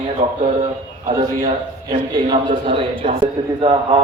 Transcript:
Doctor आदरणीय M. के. Inamdar sir यांच्या उपस्थितीचा हा.